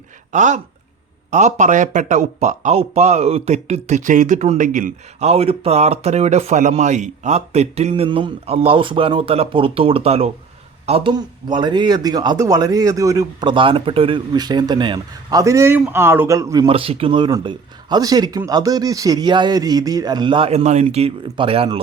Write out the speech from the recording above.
ആ പറയപ്പെട്ട ഉപ്പ, ആ ഉപ്പ തെറ്റ് ചെയ്തിട്ടുണ്ടെങ്കിൽ ആ ഒരു പ്രാർത്ഥനയുടെ ഫലമായി ആ തെറ്റിൽ നിന്നും അള്ളാഹു സുബ്ഹാനഹു വ തആല പുറത്തു കൊടുത്താലോ, അത് വളരെയധികം ഒരു പ്രധാനപ്പെട്ട ഒരു വിഷയം തന്നെയാണ്. അതിനെയും ആളുകൾ വിമർശിക്കുന്നവരുണ്ട്. അത് ശരിക്കും അതൊരു ശരിയായ രീതി അല്ല എന്നാണ് എനിക്ക് പറയാനുള്ളത്.